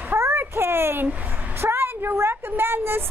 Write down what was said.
Hurricane trying to recommend this